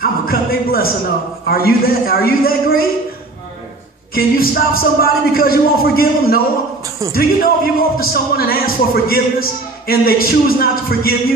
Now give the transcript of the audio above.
I'm going to cut their blessing off. Are you that great? Can you stop somebody because you won't forgive them? No. Do you know if you go up to someone and ask for forgiveness and they choose not to forgive you,